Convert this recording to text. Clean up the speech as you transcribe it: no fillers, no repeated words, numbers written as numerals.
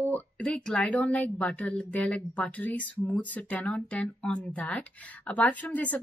They glide on like butter. They're like buttery smooth. So 10 on 10 on that. Apart from this,